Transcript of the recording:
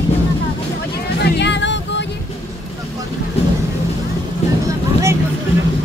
Oye, ya, loco, oye.